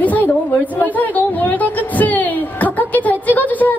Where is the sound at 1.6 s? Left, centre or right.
Left.